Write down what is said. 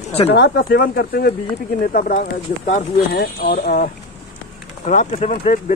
शराब का सेवन करते हुए बीजेपी के नेता गिरफ्तार हुए हैं और शराब के सेवन से।